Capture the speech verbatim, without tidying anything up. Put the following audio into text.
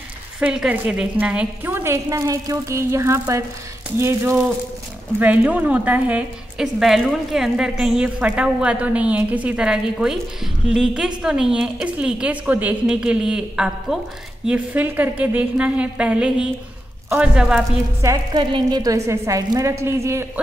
Fill करके देखना है। क्यों देखना है? क्योंकि यहाँ पर ये जो बैलून होता है, इस बैलून के अंदर कहीं ये फटा हुआ तो नहीं है, किसी तरह की कोई लीकेज तो नहीं है। इस लीकेज को देखने के लिए आपको ये फिल करके देखना है पहले ही, और जब आप ये चेक कर लेंगे तो इसे साइड में रख लीजिए।